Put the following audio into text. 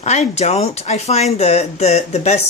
I don't. I find the best